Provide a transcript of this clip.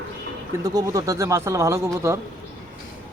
কিন্তু কবুতরটা যে মার্শাল্লাহ ভালো কবুতর।